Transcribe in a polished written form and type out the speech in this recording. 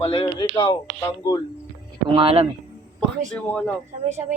Pala yun. Ikaw, Tanggol. Hindi ko nga alam eh. Bakit di mo alam? Sabay-sabay.